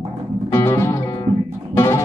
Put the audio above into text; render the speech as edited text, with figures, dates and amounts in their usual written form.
(no speech)